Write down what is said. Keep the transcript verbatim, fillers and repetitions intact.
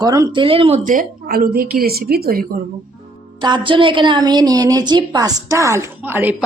গরম তেলের মধ্যে আলু দিয়ে কি রেসিপি তৈরি করব। তার জন্য এখানে আমি নিয়ে নিয়েছি পাঁচটা আলু, আর এই।